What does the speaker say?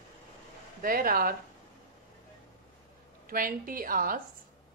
There are 20 hours.